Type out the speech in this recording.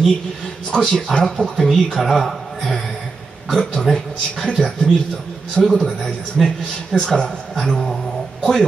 に少し荒っぽくてもいいから、ぐっとねしっかりとやってみると、そういうことが大事ですね。ですから、声を。